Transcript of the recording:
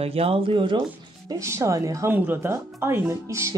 Yağlıyorum. 5 tane hamura da aynı işlemi.